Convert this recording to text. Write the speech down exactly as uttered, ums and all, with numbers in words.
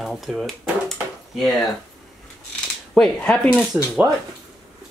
To it. Yeah. Wait, happiness is what?